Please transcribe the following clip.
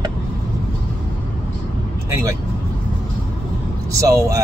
Anyway, so